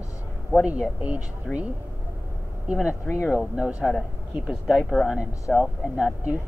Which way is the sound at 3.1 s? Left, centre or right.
Left.